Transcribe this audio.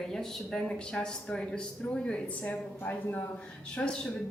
Я щоденник часто ілюструю, і це буквально щось, що